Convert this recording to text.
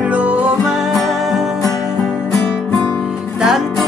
Ploma. Tanto.